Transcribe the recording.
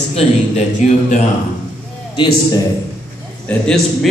Thing that you have done this day, that this